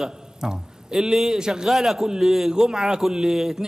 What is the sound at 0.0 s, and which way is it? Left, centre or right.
A man's voice, centre.